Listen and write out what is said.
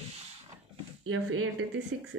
F8 ಐತಿ, 6.